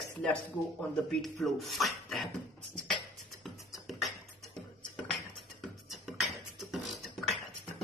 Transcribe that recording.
Let's go on the beat flow.